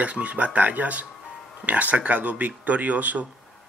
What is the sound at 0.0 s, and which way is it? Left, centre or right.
Speech, right.